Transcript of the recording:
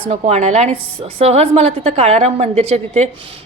नको आणायला. आणि सहज मला तिथं काळाराम मंदिरच्या तिथे.